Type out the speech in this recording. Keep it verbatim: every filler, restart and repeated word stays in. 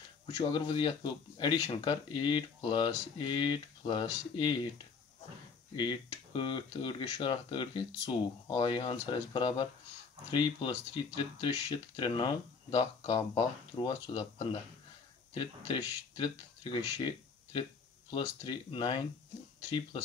وٕچھِو اگر بہٕ یَتھ بہٕ ایڈِشن کَرٕ eight plus eight plus eight eight ٲٹھ تہٕ ٲٹھ گٔے شُراہ تہٕ ٲٹھ گٔے ژوٚوُہ۔ آو یہِ آنسَر اَسہِ برابر۔ Three plus three ترٛےٚ ترٛےٚ شےٚ تہٕ ترٛےٚ نَو دَہ کاہ باہ تُرٛواہ ژۄداہ پنٛداہ۔ ترٛےٚ ترٛےٚ ترٛےٚ تہٕ ترٛےٚ گٔے شےٚ ترٛےٚ plus three nine three plus.